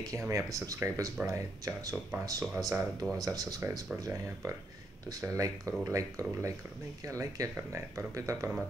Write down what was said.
कि हम यहाँ पे सब्सक्राइबर्स बढ़ाएं, 400, 500, 1000, 2000 सब्सक्राइबर्स बढ़ जाएं यहाँ पर। तो इसलिए लाइक करो, लाइक करो, लाइक करो। नहीं क्या लाइक क्या करना है, परमपिता परमात्मा।